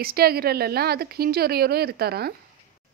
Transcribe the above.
Tasty ಆಗಿರಲ್ಲ, ಅದಕ್ಕೆ ಹಿಂಜರಿಯೋರು ಇರ್ತಾರ.